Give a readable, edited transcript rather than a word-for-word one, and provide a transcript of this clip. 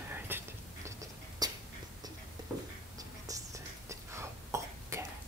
Cool cat.